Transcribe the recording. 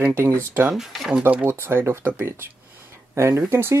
Printing is done on the both side of the page, and we can see.